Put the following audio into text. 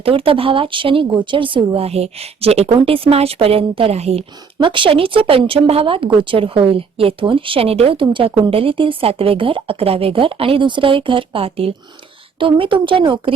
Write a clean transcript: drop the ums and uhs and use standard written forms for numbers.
चतुर्थ भावात शनी गोचर सुरू आहे, जे 29 मार्च पर्यंत राहील. मग शनीचे पंचम भावात गोचर होईल. येथून शनिदेव तुमच्या कुंडलीतील सातवे घर, 11वे घर आणि दुसरे घर पाहतील. तुम्ही तुमच्या नोकरी.